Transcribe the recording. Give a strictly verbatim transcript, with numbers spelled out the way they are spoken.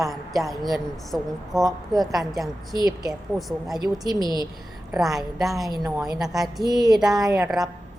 การจ่ายเงินสงเคราะห์เพื่อการยังชีพแก่ผู้สูงอายุที่มีรายได้น้อยนะคะ ที่ได้รับ